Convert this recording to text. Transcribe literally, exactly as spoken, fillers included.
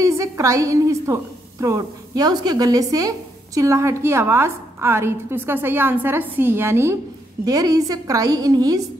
Is a cry in his throat, या उसके गले से चिल्लाहट की आवाज आ रही थी। तो इसका सही आंसर है सी, यानी there is a cry in his।